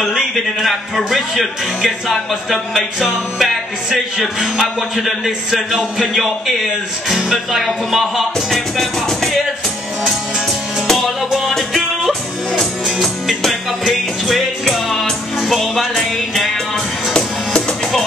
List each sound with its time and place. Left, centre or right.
0.2 s music: centre
3.0 s speech: centre
4.6 s music: centre
5.5 s speech: centre
7.5 s music: centre
10.9 s music: centre
14.2 s music: centre
17.1 s music: left